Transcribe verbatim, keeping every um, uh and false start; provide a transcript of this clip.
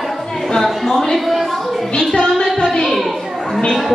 Tak, mohli, vítáme tady Miku.